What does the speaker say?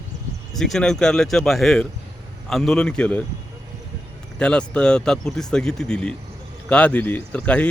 शिक्षण आयुक्त कार्यालयाच्या बाहेर आंदोलन केलं, त्याला तात्पुरती स्थगिती दिली. का दिली? तर काही